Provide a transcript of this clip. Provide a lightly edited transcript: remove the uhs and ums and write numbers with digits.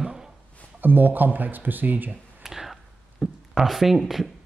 a more complex procedure? I think